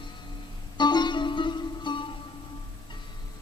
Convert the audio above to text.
(no speech)